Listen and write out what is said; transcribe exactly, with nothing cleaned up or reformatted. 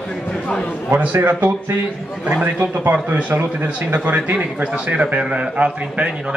Buonasera a tutti, prima di tutto porto i saluti del sindaco Retini che questa sera per altri impegni non è